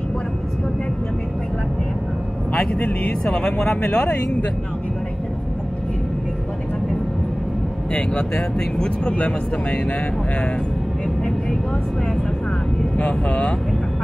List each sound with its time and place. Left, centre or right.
2.8 s speech: left
3.3 s speech: left
7.9 s speech: left
12.9 s speech: left